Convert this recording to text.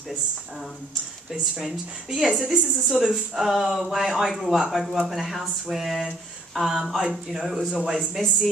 Best friend. But yeah, so this is the sort of way I grew up. I grew up in a house where it was always messy.